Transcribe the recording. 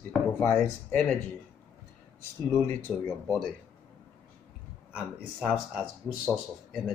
It provides energy slowly to your body and it serves as good source of energy.